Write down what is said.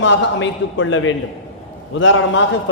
அமைத்துக் கொள்ள வேண்டும். உதாரணமாக